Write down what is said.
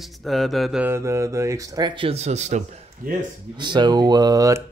The extraction system. Yes. We did. So.